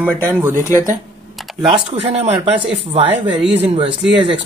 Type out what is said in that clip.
Number 10 वो देख लेते हैं। लास्ट क्वेश्चन है हमारे पास, if y varies inversely as x।